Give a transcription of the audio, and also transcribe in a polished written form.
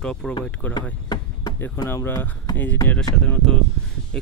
Top provide করা হয়। এখন আমরা ইঞ্জিনিয়াররা সাধারণত।